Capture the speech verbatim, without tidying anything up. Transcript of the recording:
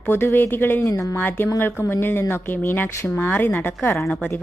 പൊതുവേദികളിൽ നിന്നും മാധ്യമങ്ങൾക്ക് മുന്നിൽ നിന്നൊക്കെ മീനാക്ഷി മാറി നടക്കാറാണ് പതിവ്.